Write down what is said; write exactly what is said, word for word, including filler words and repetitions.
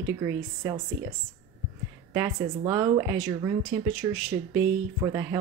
Degrees Celsius. That's as low as your room temperature should be for the health.